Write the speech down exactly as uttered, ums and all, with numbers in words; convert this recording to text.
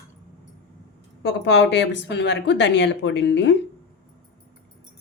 ఒక పావు table spoon వరకు ధనియాల పొడి అండి.